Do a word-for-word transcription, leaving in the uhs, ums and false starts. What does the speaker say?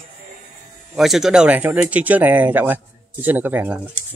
Rồi chỗ, chỗ đầu này, chỗ đây trước này Trọng ơi. Chỗ trước này có vẻ là.